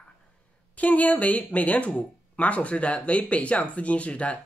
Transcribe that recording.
天天为美联储马首是瞻，为北向资金是瞻。